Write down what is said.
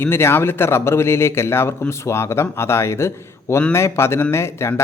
ഇന്ന് രാവിലത്തെ റബ്ബർ വിലയിലേക്ക് എല്ലാവർക്കും സ്വാഗതം. അതായത് 1/11.